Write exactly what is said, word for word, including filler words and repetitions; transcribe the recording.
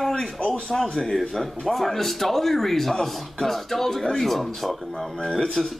All these old songs in here, son? Why? For nostalgic reasons. Oh my God, Nostalgic that's what I'm reasons. talking about, man. This is.